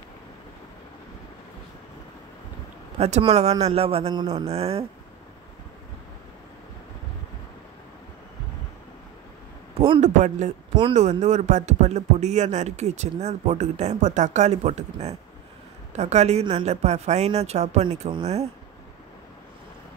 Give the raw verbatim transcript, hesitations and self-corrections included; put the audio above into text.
பச்சை மிளகா நல்லா வதங்கினோன்னே பூண்டு பல் பூண்டு வந்து ஒரு பத்து பல் பொடியாக நறுக்கி வச்சுருந்தேன், அது போட்டுக்கிட்டேன். இப்போ தக்காளி போட்டுக்கிட்டேன். தக்காளியும் நல்லா ப ஃபைனாக சாப் பண்ணிக்கோங்க.